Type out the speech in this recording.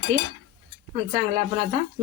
आणि चांगलं आपण आता.